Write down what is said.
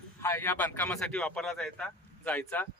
हा या बांधकामासाठी वापरला जायचा.